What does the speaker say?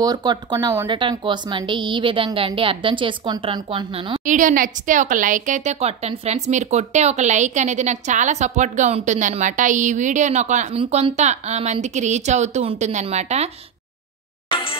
Bore కొట్టకుండా ఉండటం కోసం అండి. ఈ విధంగా అండి అర్థం చేసుకుంటారు అనుకుంటున్నాను. వీడియో నచ్చితే ఒక లైక్ అయితే కొట్టండి ఫ్రెండ్స్. మీరు కొట్టే ఒక లైక్ అనేది నాకు చాలా సపోర్ట్గా ఉంటుందన్నమాట. ఈ వీడియో నాకు ఇంకొంత మందికి రీచ్ అవుతూ ఉంటుందన్నమాట.